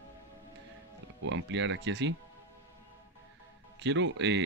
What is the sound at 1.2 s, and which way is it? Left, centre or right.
Speech, right.